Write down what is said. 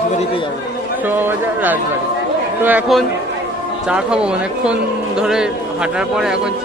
শোভাবাজার রাজবাড়ি। তো এখন চা খাবো, অনেকক্ষণ ধরে হাঁটার পরে এখন।